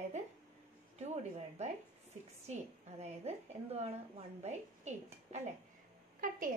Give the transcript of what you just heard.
അതായത് 2 divide by 16, അതായത് എന്തുവാണ്? 1/8 അല്ലേ? കട്ട് ചെയ്യാൻ.